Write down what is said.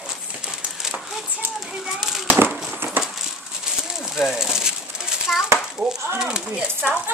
Hey, tell him who that is. Who is that? Oh, excuse me. Yeah, Salt.